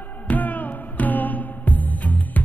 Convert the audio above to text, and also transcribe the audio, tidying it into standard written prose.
Girl, go.